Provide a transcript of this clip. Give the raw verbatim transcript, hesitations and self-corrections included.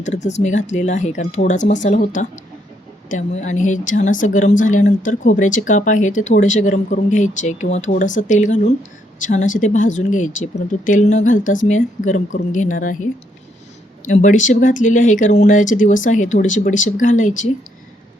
नंतरच मी घातलेला आहे, कारण थोडाच मसाला होता त्यामुळे. आणि हे छान असं गरम झाल्यानंतर खोबऱ्याचे काप आहे ते थोडेसे गरम करून घ्यायचे किंवा थोडंसं तेल घालून छान असे ते भाजून घ्यायचे, परंतु तेल न घालताच मी गरम करून घेणार आहे. बडीशेप घातलेली आहे कारण उन्हाळ्याचे दिवस आहे, थोडीशी बडीशेप घालायची.